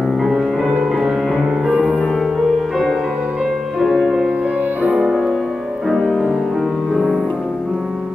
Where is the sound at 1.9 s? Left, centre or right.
Centre.